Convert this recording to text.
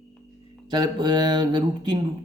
তাহলে root 3 root.